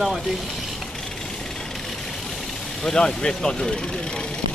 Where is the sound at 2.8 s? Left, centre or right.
Centre.